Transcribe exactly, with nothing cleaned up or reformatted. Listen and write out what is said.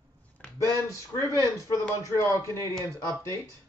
Ben Scrivens for the Montreal Canadiens update.